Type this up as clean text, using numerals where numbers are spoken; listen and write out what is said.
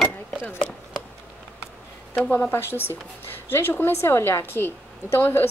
Ai, câmera. Então, vamos à parte do círculo. Gente, eu comecei a olhar aqui. Então, eu